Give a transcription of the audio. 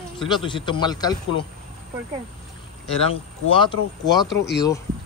Silvia, tú hiciste un mal cálculo. ¿Por qué? Eran 4, 4 y 2.